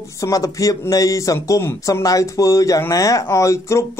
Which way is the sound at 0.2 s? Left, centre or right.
Left.